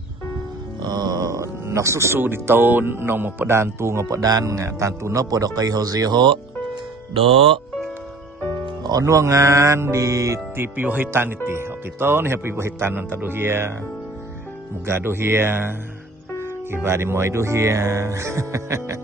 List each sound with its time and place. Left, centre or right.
0.8 s speech: right
4.2 s speech: right
9.0 s music: right
14.9 s speech: right
16.7 s music: right